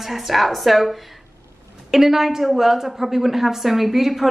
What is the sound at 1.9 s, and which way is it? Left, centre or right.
A woman's voice, centre.